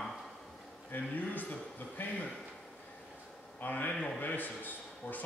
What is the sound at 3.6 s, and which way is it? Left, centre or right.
A man's voice, left.